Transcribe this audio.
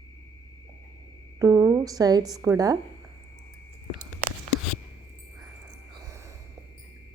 Two sides కూడా.